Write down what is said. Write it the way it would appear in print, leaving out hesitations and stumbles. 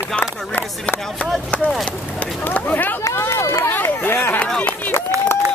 Don Rodriguez City Council. Yeah.